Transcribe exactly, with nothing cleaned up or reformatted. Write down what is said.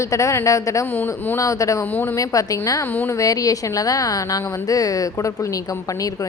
தடவை, ரெண்டாவது தடவை, மூணு மூணாவது தடவை மூணுமே பார்த்திங்கன்னா மூணு வேரியேஷனில் தான் நாங்கள் வந்து குடற்புழு நீக்கம் பண்ணியிருக்கிறோம்.